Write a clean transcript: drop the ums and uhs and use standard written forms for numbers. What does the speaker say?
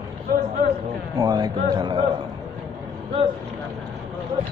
Waalaikumsalam.